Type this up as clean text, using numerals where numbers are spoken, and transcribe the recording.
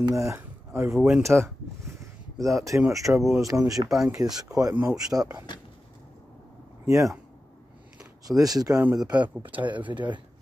In there over winter without too much trouble, as long as your bank is quite mulched up. Yeah, so this is going with the purple potato video.